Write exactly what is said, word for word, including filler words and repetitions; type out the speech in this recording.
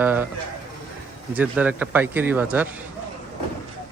জেদ্দার একটা পাইকারি বাজার।